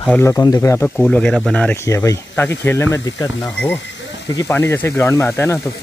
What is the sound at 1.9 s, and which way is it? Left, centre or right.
Speech, left.